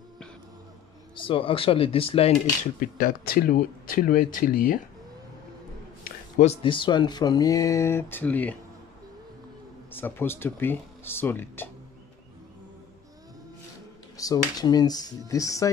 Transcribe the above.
So actually this line, it will be dark till where, till here, because this one from here till here supposed to be solid. So which means this side.